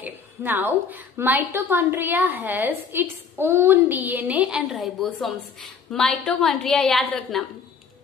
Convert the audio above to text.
Now mitochondria has its own DNA and ribosomes. Mitochondria याद रखना।